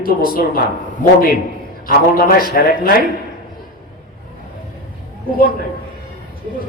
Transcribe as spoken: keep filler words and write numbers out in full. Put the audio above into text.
মুসলমান, মমিন, আমল নামায় সেরেক নাই, কুফর নাই।